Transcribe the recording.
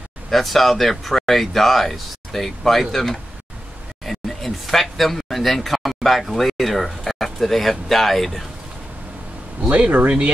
That's how their prey dies. They bite them and infect them and then come back later after they have died. Later in the